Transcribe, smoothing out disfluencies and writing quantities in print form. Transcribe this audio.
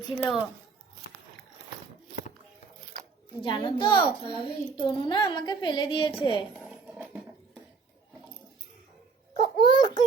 ছিল। জানো তো, তনু না আমাকে ফেলে দিয়েছে।